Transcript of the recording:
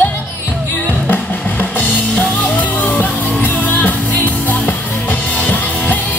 You.